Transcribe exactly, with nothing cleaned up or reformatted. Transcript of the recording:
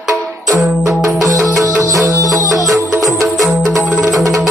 (no speech)